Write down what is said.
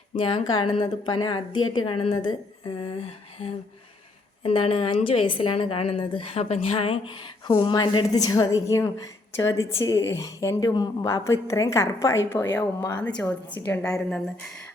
ഞാൻ കാണുന്നത് ഉപ്പാനെ ആദ്യമായിട്ട് കാണുന്നത് എന്താണ് 5 വയസ്സിലാണ് കാണുന്നത്. അപ്പം ഞാൻ ഉമ്മാന്റെ അടുത്ത് ചോദിച്ച് എന്റെ വാപ്പ ഇത്രയും കറുപ്പായി പോയാൽ ഉമ്മാന്ന് ചോദിച്ചിട്ടുണ്ടായിരുന്നെന്ന്.